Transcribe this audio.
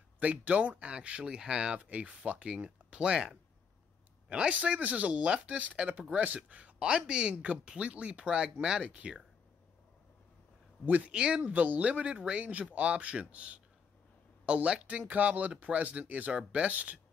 They don't actually have a fucking plan. And I say this as a leftist and a progressive. I'm being completely pragmatic here. Within the limited range of options, electing Kamala to president is our best